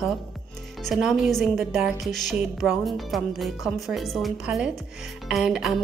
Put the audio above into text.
Up. So now I'm using the darkest shade brown from the Comfort Zone palette, and I'm